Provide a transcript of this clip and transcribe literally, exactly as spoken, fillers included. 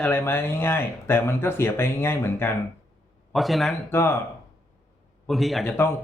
อะไรมาง่ายๆ แต่มันก็เสียไปง่ายๆเหมือนกัน เพราะฉะนั้นก็ บางทีอาจจะต้อง